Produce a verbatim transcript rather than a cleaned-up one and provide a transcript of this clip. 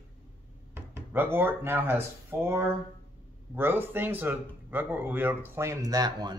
Rugwort now has four growth things, so Rugwort will be able to claim that one.